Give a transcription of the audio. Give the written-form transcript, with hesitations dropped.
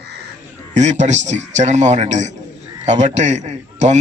ఇది పరిస్థితి జగన్మోహన్ రెడ్డిది. కాబట్టి.